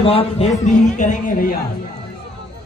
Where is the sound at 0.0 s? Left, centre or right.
Centre.